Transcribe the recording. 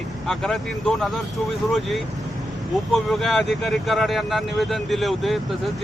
11/3/2024 रोजी उपविभागीय अधिकारी कराड यांना निवेदन दिले होते. तसेच.